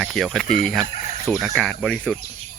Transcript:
เขียวขจีครับ สูดอากาศบริสุทธิ์